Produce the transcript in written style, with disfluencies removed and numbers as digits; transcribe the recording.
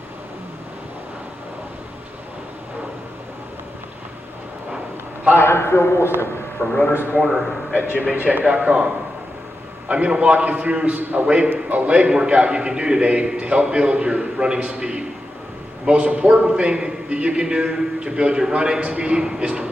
Hi, I'm Phil Wolston from Runner's Corner at gymhx.com. I'm going to walk you through a leg workout you can do today to help build your running speed. The most important thing that you can do to build your running speed is to